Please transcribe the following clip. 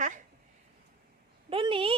รุ่นนี้